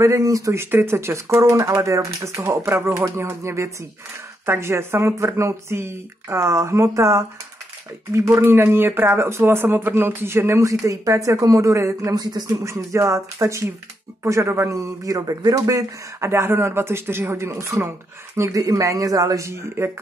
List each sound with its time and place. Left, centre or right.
0.0 s speech: right
0.6 s speech: right
12.6 s speech: right
14.8 s speech: right